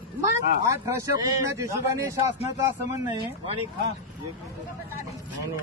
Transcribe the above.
1800 कुपनाच्या हिशोबाने शासनाचं असं म्हणणं आहे. हा.